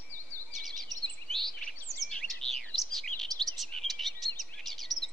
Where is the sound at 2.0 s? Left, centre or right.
Centre.